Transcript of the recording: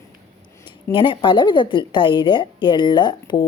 ഇങ്ങനെ പല വിധത്തിൽ തൈര്, എള്ള്,